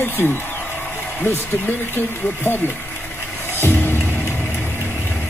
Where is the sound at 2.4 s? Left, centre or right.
Left.